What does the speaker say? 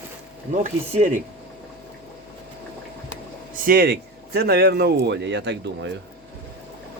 Нохи Серік. Серік. Це, наверное, Оля, я так думаю.